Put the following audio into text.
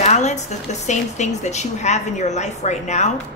Balance, the same things that you have in your life right now.